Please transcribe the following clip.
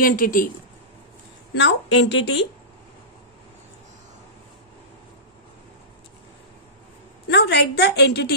Entity. Now entity. Now write the entity.